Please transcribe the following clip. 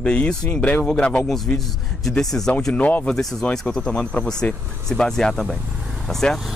Isso e em breve eu vou gravar alguns vídeos de decisão, de novas decisões que eu estou tomando para você se basear também, tá certo?